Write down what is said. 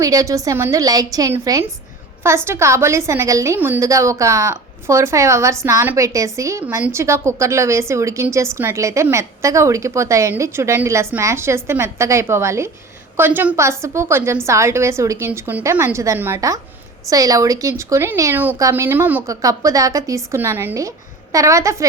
Video చూసే ముందు like చేయండి ఫ్రెండ్స్. ఫస్ట్ కాబోలి శనగల్ని ముందుగా ఒక 4-5 అవర్స్ నానబెట్టేసి మంచిగా కుక్కర్లో వేసి ఉడికించేసుకున్నట్లయితే మెత్తగా ఉడికిపోతాయండి. చూడండి, ఇలా స్మాష్ చేస్తే మెత్తగా అయిపోవాలి. కొంచెం పసుపు, కొంచెం సాల్ట్ వేసి ఉడికించుకుంటే మంచిదన్నమాట. సో ఇలా ఉడికించుకుని నేను ఒక మినిమం ఒక కప్పు దాకా తీసుకున్నానండి. తర్వాత.